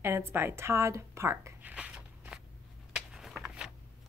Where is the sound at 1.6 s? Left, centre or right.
Right.